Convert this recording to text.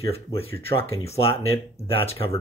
With your truck and you flatten it, that's covered.